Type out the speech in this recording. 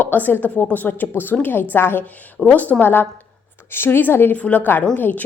असेल तर फोटो स्वच्छ पुसून घ्यायचा आहे. रोज तुम्हाला शिळी झालेली फुलं काढून घ्यायची.